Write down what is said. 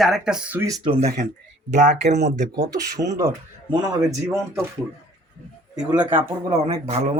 আরেকটা switch stone দেখেন, ব্ল্যাকের মধ্যে কত সুন্দর, মনে হবে জীবন্ত ফুল। এগুলা কাপড়গুলো অনেক ভালো।